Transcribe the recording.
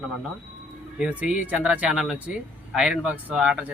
మేము సిఈ చంద్ర ఛానల్ నుంచి iron box order.